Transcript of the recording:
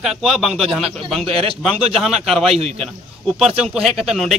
ᱟᱠᱟᱫ ᱠᱚᱣᱟ, ᱵᱟᱝ ᱫᱚ ᱡᱟᱦᱟᱱᱟᱜ, ᱵᱟᱝ ᱫᱚ ᱮᱨᱮᱥᱴ, ᱵᱟᱝ ᱫᱚ ᱡᱟᱦᱟᱱᱟᱜ ᱠᱟᱨᱣᱟᱭ ᱦᱩᱭ ᱠᱟᱱᱟ᱾ ᱩᱯᱚᱨ ᱥᱮ ᱩᱱᱠᱩ ᱦᱮᱡ ᱠᱟᱛᱮ ᱱᱚᱰᱮ।